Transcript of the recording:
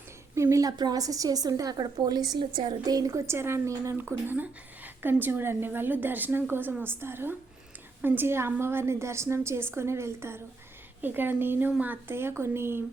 మేము ఇలా ప్రాసెస్ చేస్తుంటే అక్కడ పోలీసులు వచ్చారు. దేనికి వచ్చారా అని నేను అనుకున్నాను, కానీ చూడండి వాళ్ళు దర్శనం కోసం వస్తారు. మంచిగా అమ్మవారిని దర్శనం చేసుకొని వెళ్తారు. ఇక్కడ నేను మా అత్తయ్య కొన్ని.